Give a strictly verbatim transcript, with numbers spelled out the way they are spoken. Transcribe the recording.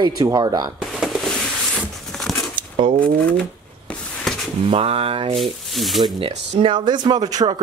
Way too hard on. Oh my goodness. Now this mother trucker